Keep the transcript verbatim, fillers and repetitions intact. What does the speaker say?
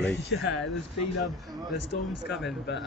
Yeah, there's been um, the storm's coming, but.